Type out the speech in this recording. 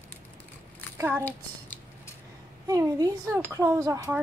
Got it. Anyway, these little clothes are hard.